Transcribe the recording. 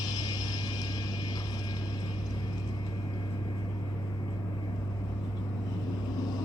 (no speech)